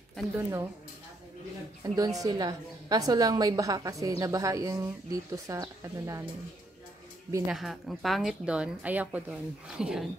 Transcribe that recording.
Andun, no? Andun sila. Kaso lang may baha kasi, nabaha yung dito sa ano namin. Binaha. Ang pangit doon, ayaw ko doon. Ayan.